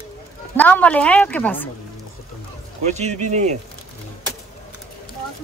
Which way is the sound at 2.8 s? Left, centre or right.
Right.